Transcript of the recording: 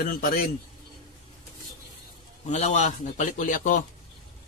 Ganun pa rin. Pangalawa, nagpalit uli ako.